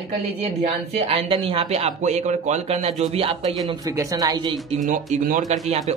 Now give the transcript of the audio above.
कर लीजिए ध्यान से। एंड then यहाँ पे आपको एक बार कॉल करना है, जो भी आपका ये नोटिफिकेशन आई इग्नोर करके यहाँ पे।